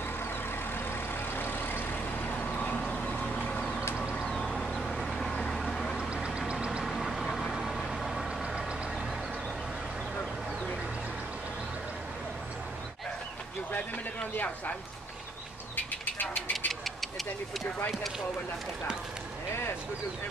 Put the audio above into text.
You grab him a little bit on the outside. And then you put your right leg forward, left leg back. Yes, good.